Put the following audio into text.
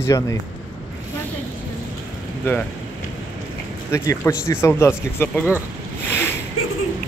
Обезьяны. Да. В таких почти солдатских сапогах.